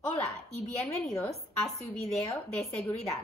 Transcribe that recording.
Hola y bienvenidos a su video de seguridad.